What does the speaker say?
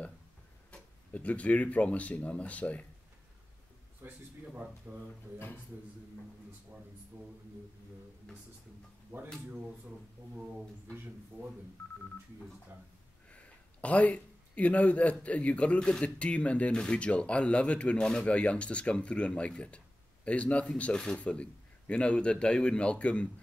It looks very promising, I must say. So as you speak about the youngsters in the squad and still in the system, what is your sort of overall vision for them in 2 years' time? You know that you've got to look at the team and the individual. I love it when one of our youngsters come through and make it. There's nothing so fulfilling. You know, the day when Malcolm